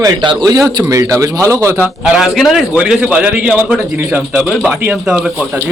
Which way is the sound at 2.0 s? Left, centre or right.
Centre.